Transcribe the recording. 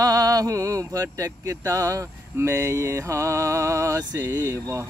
हूँ भटकता मैं यहाँ से वहाँ।